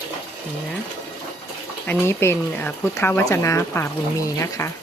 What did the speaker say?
นี่นะ อันนี้เป็นพุทธวจนะป่าบุญมีนะคะ